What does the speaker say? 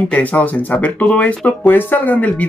Interesados en saber todo esto, pues salgan del video.